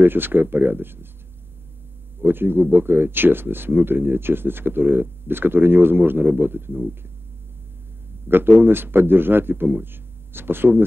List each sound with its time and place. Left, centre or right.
0.0 s speech: right
2.1 s speech: right
8.3 s speech: right